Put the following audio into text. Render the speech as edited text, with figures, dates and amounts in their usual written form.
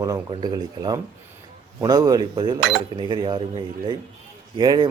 மூலம் கண்டுகளிக்கலாம். உணவு அளிப்பதில் அவருக்கு நிகர் யாருமே இல்லை. ஏழை.